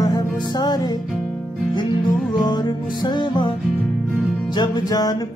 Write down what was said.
है वो सारे हिंदू और मुसलमान, जब जान।